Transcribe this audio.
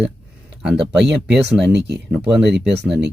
அந்த பையன் பேசின அன்னைக்கு 30ஆம் தேதி பேசின அன்னைக்கு.